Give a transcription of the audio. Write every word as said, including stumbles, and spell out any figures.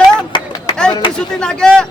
এই কিছুদিন আগে।